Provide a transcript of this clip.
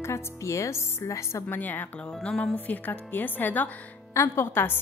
4 pièces على حسب ماني عاقلة، normalement فيه 4 pièces. هذا importation.